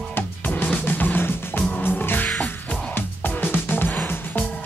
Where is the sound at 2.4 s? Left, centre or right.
Left.